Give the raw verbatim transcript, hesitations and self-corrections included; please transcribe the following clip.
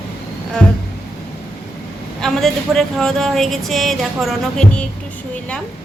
আর আমাদের দুপুরে খাওয়া দাওয়া হয়ে গেছে। দেখো, রনকে নিয়ে একটু শুইলাম।